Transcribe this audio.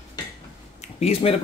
Piece मेरे।